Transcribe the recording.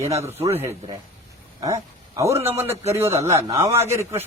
ಏನಾದ್ರೂ ಸುಳ್ಳು ಹೇಳಿದ್ರೆ, ಅವ್ರು ನಮ್ಮನ್ನ ಕರೆಯೋದಲ್ಲ, ನಾವಾಗೆ ರಿಕ್ವೆಸ್ಟ್.